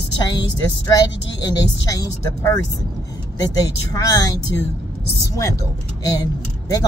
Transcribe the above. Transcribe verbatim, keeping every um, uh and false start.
Changed their strategy and they changed the person that they trying to swindle, and they're